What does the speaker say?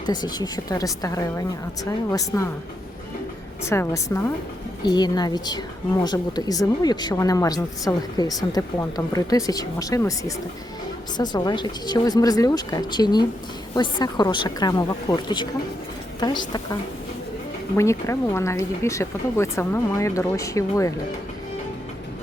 1400 гривень, а це весна. Це весна, і навіть може бути і зимою, якщо вона мерзне, це легкий синтепон, там пройтися чи в машину сісти. Все залежить, чи ви змерзлюшка, чи ні. Ось ця хороша кремова курточка, теж така. Мені кремова навіть більше подобається, вона має дорожчий вигляд.